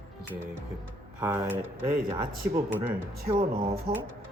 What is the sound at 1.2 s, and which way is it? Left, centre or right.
Speech, centre.